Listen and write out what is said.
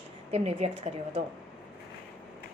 તેમણે વ્યક્ત કર્યો હતો.